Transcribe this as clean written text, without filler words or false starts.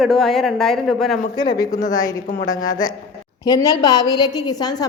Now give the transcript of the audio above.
ഗഡുവായ 2000 രൂപ നമുക്ക് ലഭിക്കുന്നതായിരിക്കും മുടങ്ങാതെ. എന്നാൽ ഭാവിയിലേക്ക് കിസാൻ.